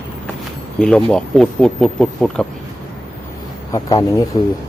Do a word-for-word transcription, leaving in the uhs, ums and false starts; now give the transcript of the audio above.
มีลมออกปูดปูดปูดปูดปูดครับ อาการอย่างนี้คือ